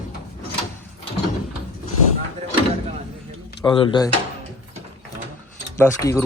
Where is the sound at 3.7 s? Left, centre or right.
Centre.